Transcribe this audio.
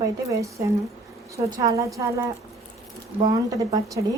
అయితే వేసాను. సో చాలా చాలా బాగుంటుంది పచ్చడి.